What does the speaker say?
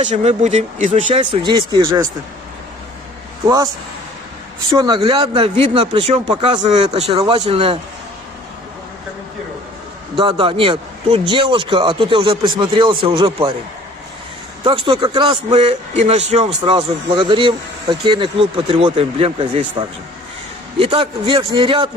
Мы будем изучать судейские жесты. Класс. Все наглядно, видно, причем показывает очаровательная. Да, нет, тут девушка, а тут я уже присмотрелся, уже парень. Так что как раз мы и начнем сразу. Благодарим хоккейный клуб «Патриоты», эмблемка здесь также. Итак, верхний ряд.